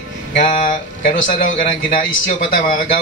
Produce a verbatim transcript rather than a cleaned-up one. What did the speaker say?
Nga kanusa daw kanang gina-issue pa ta mga kagawad.